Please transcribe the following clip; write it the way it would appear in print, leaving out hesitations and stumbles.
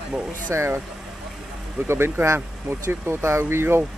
Mẫu xe với có bến cửa hàng, một chiếc Toyota Wigo.